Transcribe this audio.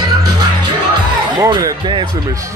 Morgan a dancing machine.